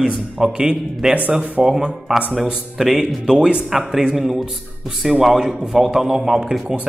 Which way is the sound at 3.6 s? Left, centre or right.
Centre.